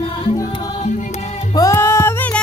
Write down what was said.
ሆ።